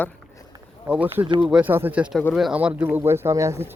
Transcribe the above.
অবশ্যই যুবক বয়সে আসার চেষ্টা করবেন। আমার যুবক বয়সে আমি এসেছি।